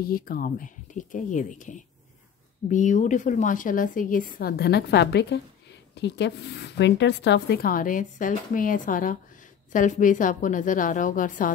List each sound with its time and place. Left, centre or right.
0.0 s a woman's voice: left